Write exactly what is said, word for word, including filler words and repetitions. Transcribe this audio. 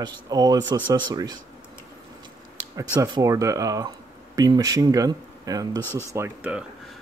All its accessories, except for the uh, beam machine gun, and this is like the